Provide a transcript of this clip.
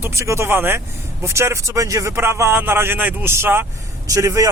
Tu przygotowane, bo w czerwcu będzie wyprawa na razie najdłuższa, czyli wyjazd.